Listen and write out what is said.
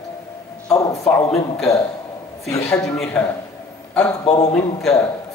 أرفع منك في حجمها، أكبر منك.